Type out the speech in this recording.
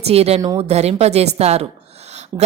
చీరను ధరింపజేస్తారు.